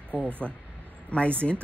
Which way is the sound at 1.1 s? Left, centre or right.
Left.